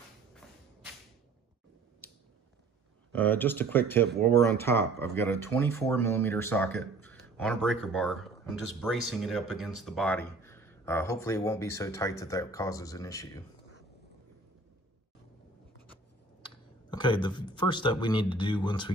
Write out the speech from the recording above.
Just a quick tip, while we're on top, I've got a 24 millimeter socket on a breaker bar. I'm just bracing it up against the body. Hopefully it won't be so tight that that causes an issue. Okay, the first step we need to do once we